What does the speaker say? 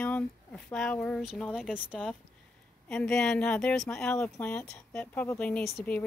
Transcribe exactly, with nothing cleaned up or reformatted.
Or flowers and all that good stuff. And then uh, there's my aloe plant that probably needs to be